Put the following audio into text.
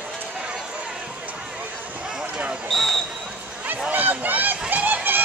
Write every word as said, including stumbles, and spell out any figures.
One yard line. Ball on the one.